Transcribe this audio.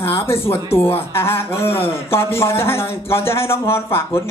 หาไปส่วนตัว อ่ะฮะ ก่อนจะให้น้องพรฝากผล